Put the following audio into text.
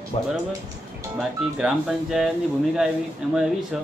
બરાબર. બાકી ગ્રામ પંચાયતની ભૂમિકા એમાં એવી છે.